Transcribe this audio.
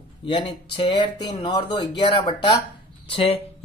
यानी 6 3 9 2 11/6।